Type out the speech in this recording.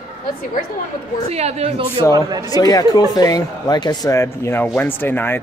Let's see, where's the one with words? So yeah, there will be a lot of editing. So yeah, cool thing. Like I said, you know, Wednesday night.